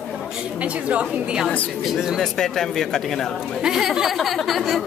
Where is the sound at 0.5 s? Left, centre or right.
Centre.